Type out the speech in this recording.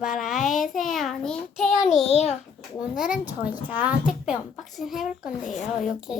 바라의 세연이. 태연이에요. 오늘은 저희가 택배 언박싱 해볼 건데요. 여기.